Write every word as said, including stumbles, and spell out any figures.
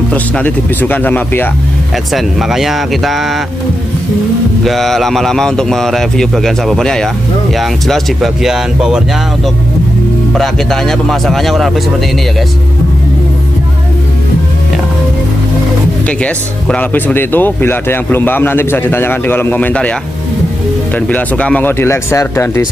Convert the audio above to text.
Terus nanti dibisukan sama pihak AdSense. Makanya kita nggak lama-lama untuk mereview bagian subwoofernya ya. Yang jelas di bagian powernya untuk perakitannya, pemasangannya kurang lebih seperti ini ya guys. Ya. Oke guys, kurang lebih seperti itu. Bila ada yang belum paham nanti bisa ditanyakan di kolom komentar ya. Dan bila suka monggo di like, share, dan di